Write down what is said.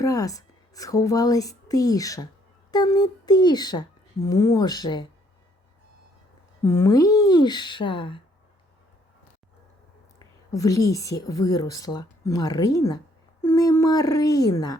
Раз сховалась тиша, та не тиша, може, миша. В лісі виросла Марина, не Марина.